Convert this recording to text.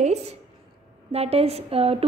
That is